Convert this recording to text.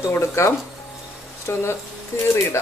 കൊടുക്കാം. ഒന്ന് കീറിയിടാം.